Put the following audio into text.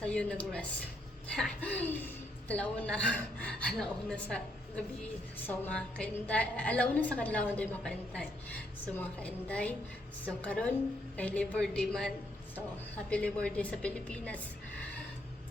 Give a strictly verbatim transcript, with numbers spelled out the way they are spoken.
Sayo nag-rest. Alauna, alauna sa gabi. So mga kainday, alauna sa kadlawon di mga kainday. So mga kainday, so karon kay Labor Day man. So happy Labor Day sa Pilipinas.